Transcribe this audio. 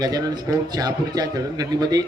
Gajanan sport शहापूरच्या जडणघडणीमध्ये.